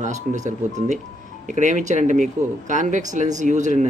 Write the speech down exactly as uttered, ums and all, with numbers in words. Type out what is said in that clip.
రాసుకుంటే సరిపోతుంది. ఇక్కడ ఏమి ఇచ్చారంటే మీకు convex lens used in.